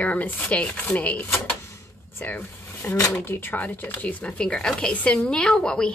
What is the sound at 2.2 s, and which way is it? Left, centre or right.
Speech, left.